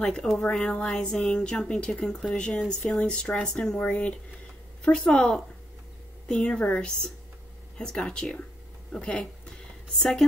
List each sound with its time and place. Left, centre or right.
0.0 s a woman's voice: centre